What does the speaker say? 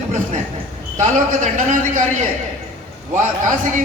ಪ್ರಶ್ನೆ, ತಾಲೂಕು ದಂಡನಾಧಿಕಾರಿಯೇ ಖಾಸಗಿ.